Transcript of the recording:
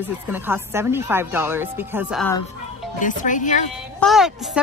It's gonna cost $75 because of this right here, but